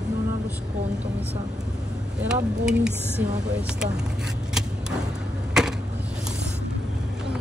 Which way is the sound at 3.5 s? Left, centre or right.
Centre.